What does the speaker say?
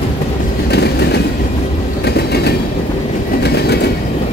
(no speech)